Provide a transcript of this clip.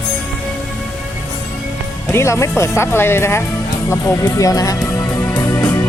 อันนี้เราไม่เปิด sub อะไรเลยนะฮะลำโพงเพียวๆนะฮะ